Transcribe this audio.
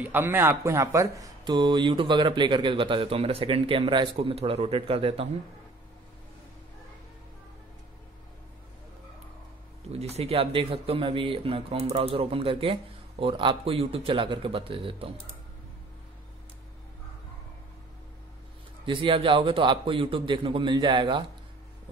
अब मैं आपको यहाँ पर तो यूट्यूब वगैरह प्ले करके बता देता हूँ। मेरा सेकंड कैमरा है, इसको मैं थोड़ा रोटेट कर देता हूँ, तो जिससे कि आप देख सकते हो। मैं अभी अपना Chrome browser open करके और आपको यूट्यूब चला करके बता देता हूँ। जैसे ही आप जाओगे तो आपको यूट्यूब देखने को मिल जाएगा।